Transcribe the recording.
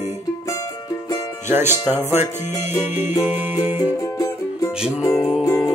Já estava aqui de novo.